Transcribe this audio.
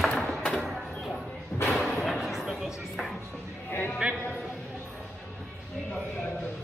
Jak wszystko to wszystko.